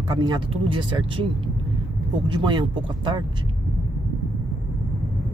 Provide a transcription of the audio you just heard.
Caminhada todo dia certinho, um pouco de manhã, um pouco à tarde.